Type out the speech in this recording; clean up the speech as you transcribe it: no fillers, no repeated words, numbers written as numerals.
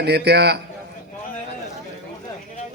नेत्या.